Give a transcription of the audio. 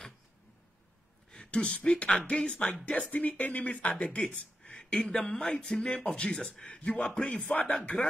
To speak against my destiny enemies at the gate. In the mighty name of Jesus, you are praying, Father, grant.